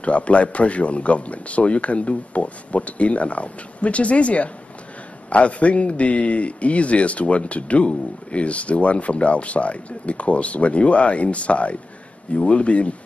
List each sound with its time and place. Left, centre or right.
0.0 s a man's voice: left